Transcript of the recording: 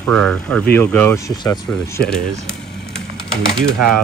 Where our RV will go, it's just that's where the shed is. And we do have